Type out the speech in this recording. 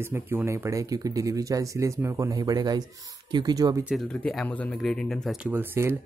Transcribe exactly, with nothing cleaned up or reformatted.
इसमें क्यों नहीं पड़े, क्योंकि डिलीवरी चार्ज इसलिए इसमें मेरे को नहीं पड़ेगा गाइस, क्योंकि जो अभी चल रही थी अमेजोन में great Indian festival sale.